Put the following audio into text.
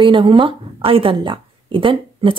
بينهما؟ أيضا لا. إذا.